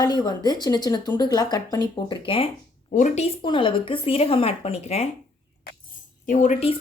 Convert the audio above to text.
வந்து சின்ன சின்ன துண்டுகளாக கட் பண்ணி போட்டிருக்கேன். 1 டீஸ்பூன் அளவுக்கு சீரகம் ஆட் பண்ணிக்கிறேன். 1 டீஸ்பூன்.